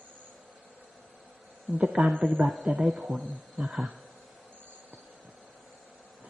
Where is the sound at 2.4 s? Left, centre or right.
Centre.